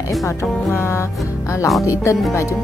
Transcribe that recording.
Để vào trong lọ thủy tinh và chúng.